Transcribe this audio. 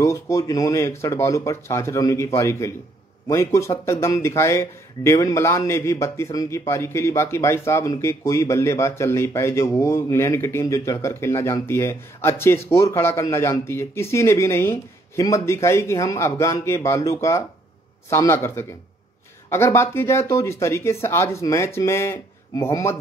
को, जिन्होंने 61 बॉलों पर 66 रनों की पारी खेली। वहीं कुछ हद तक दम दिखाए डेविड मलान ने भी 32 रन की पारी खेली। बाकी भाई साहब उनके कोई बल्लेबाज चल नहीं पाए। जो वो इंग्लैंड की टीम जो चढ़कर खेलना जानती है, अच्छे स्कोर खड़ा करना जानती है, किसी ने भी नहीं हिम्मत दिखाई कि हम अफगान के बॉलरों का सामना कर सकें। अगर बात की जाए तो जिस तरीके से आज इस मैच में मोहम्मद